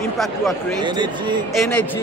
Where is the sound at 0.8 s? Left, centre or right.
Centre.